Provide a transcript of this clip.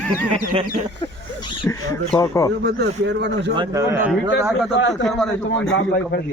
કો કો. એ બધો પહેરવાનો શોખ.